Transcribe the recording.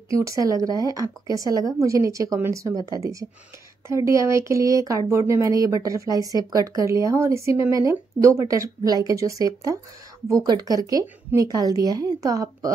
Cute सा लग रहा है। आपको कैसा लगा मुझे नीचे कमेंट्स में बता दीजिए। थर्ड DIY के लिए कार्डबोर्ड में मैंने ये butterfly shape cut कर लिया है और इसी में मैंने दो बटरफ्लाई का जो शेप था वो कट करके निकाल दिया है। तो आप